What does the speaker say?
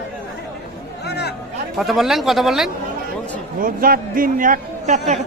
কত বললেন, কত বললেন? রোজার দিন একটা।